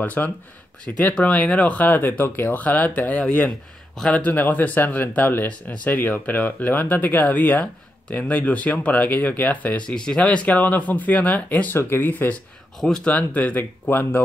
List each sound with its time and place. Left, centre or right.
0.0 s speech: left
12.8 s speech: centre; by 14.2 s left